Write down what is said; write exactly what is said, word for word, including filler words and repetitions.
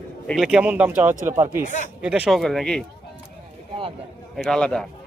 এগুলো কেমন দাম চাওয়া হচ্ছিল পার পিস? এটা সহকারে নাকি এটা আলাদা?